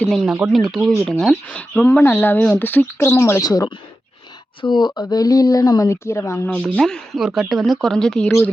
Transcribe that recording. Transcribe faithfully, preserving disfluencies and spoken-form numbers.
இருந்தீங்கன்னா கூட நீங்கள் தூவி விடுங்க. ரொம்ப நல்லாவே வந்து சீக்கிரமாக முளைச்சி வரும். ஸோ வெளியில் நம்ம இந்த கீரை வாங்கினோம் அப்படின்னா ஒரு கட்டு வந்து குறைஞ்சது இருபது.